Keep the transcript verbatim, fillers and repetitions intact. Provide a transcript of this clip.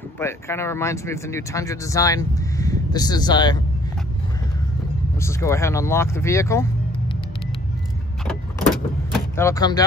But it kind of reminds me of the new Tundra design. This is, uh, let's just go ahead and unlock the vehicle. That'll come down.